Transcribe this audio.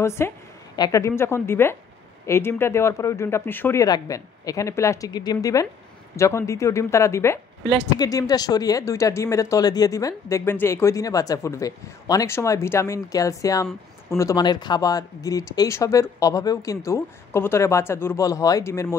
হচ্ছে একটা ডিম যখন দিবে, এই ডিমটা দেওয়ার পরে ওই ডিমটা আপনি সরিয়ে রাখবেন, এখানে প্লাস্টিকের ডিম দিবেন। যখন দ্বিতীয় ডিম তারা দিবে, প্লাস্টিকের ডিমটা সরিয়ে দুইটা ডিম এদের তলে দিয়ে দিবেন, দেখবেন যে একই দিনে বাচ্চা ফুটবে। অনেক সময় ভিটামিন, ক্যালসিয়াম, উন্নত মানের খাবার, গ্রিট এইসবের অভাবেও কিন্তু কবুতরের বাচ্চা দুর্বল হয়, ডিমের মধ্যে।